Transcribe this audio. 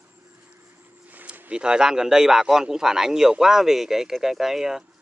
Vì thời gian gần đây bà con cũng phản ánh nhiều quá về cái.